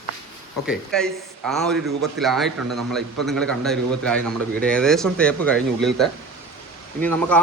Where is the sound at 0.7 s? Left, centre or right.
Centre.